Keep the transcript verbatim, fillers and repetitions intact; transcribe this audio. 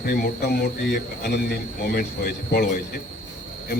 મોટામાં મોટી એક આનંદની મોમેન્ટ્સ હોય છે, પળ હોય છે. એમ.